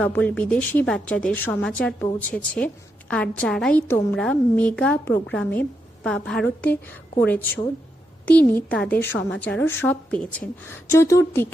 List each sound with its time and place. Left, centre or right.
0.0 s a woman's voice: centre
8.2 s a woman's voice: centre